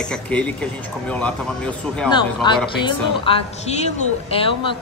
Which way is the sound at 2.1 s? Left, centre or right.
Centre.